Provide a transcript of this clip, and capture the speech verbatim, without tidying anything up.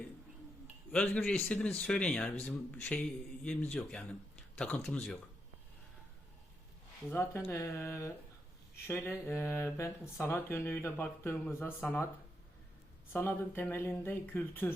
Özgürce istediğinizi söyleyin yani, bizim şeyimiz yok yani, takıntımız yok. Zaten e, şöyle e, ben sanat yönüyle baktığımızda sanat, sanatın temelinde kültür.